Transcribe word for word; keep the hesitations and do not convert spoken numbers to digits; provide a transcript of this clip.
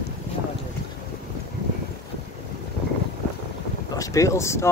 Got a Beatles.